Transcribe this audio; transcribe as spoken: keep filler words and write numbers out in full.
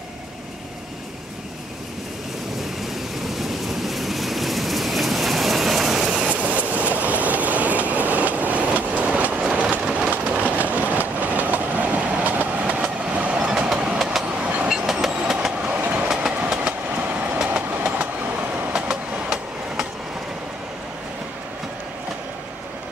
(no speech)